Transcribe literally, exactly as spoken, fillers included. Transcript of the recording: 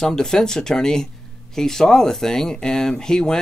Some defense attorney, he saw the thing and he went.